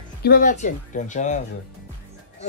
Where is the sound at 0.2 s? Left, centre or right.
Left.